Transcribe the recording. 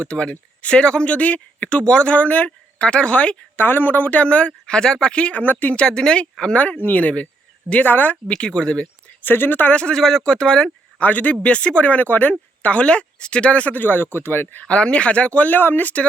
করতে পারেন। সেই রকম যদি একটু বড় ধরনের কাটার হয় তাহলে মোটামুটি আপনার 1000 পাখি আপনার 3-4 দিনেই আপনার নিয়ে নেবে, দিয়ে তারা বিক্রি করে দেবে। সেই জন্য তাদের সাথে যোগাযোগ করতে পারেন। আর যদি বেশি পরিমাণে করেন তাহলে স্টেটারের সাথে যোগাযোগ করতে পারেন। আর আপনি 1000 করলেও আপনি স্টেটার।